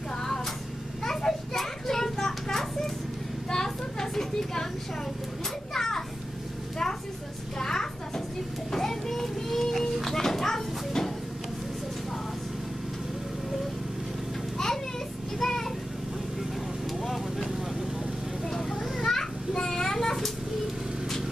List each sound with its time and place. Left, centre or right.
1.0 s children playing: centre
3.4 s a sound: centre
5.7 s children playing: centre
7.5 s a sound: centre
8.7 s children playing: centre
9.2 s music: centre
10.1 s a sound: centre
15.4 s vehicle: centre
17.0 s vehicle: centre
18.4 s a sound: centre
18.9 s children playing: centre
19.6 s child singing: centre